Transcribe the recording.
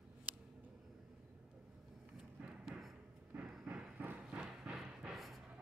(no speech)